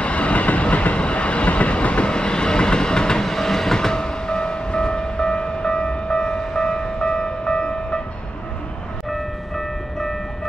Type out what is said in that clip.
(no speech)